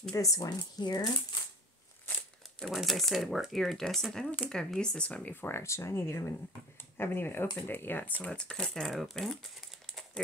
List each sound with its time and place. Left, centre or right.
0.1 s speech: left
2.6 s speech: centre
5.3 s speech: left
5.6 s speech: left
8.3 s speech: centre